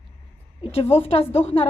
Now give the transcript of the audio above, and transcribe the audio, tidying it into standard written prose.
I czy wówczas Duch